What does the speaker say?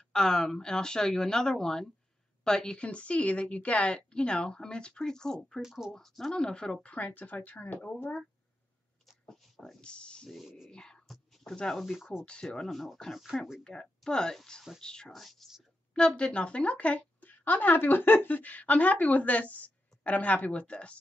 And I'll show you another one, but you can see that you get, you know, I mean, it's pretty cool, pretty cool. I don't know if it'll print if I turn it over. Let's see, because that would be cool too. I don't know what kind of print we'd get, but let's try. Nope, did nothing. Okay. I'm happy with this, and I'm happy with this.